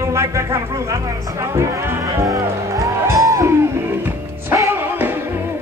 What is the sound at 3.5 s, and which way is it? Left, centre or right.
Music, right.